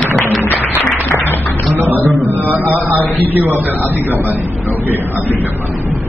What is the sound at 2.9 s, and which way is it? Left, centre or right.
A man's voice, right.